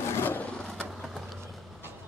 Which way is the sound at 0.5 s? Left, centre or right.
Centre.